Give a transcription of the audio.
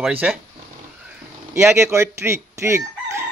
পাৰিছে। ইয়াকে কয় ট্ৰিক, ট্ৰিক।